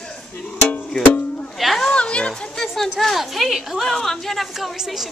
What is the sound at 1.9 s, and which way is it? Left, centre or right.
Speech, left.